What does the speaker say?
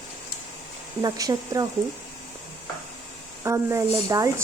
ನಕ್ಷತ್ರ ಹೂ, ಆಮೇಲೆ.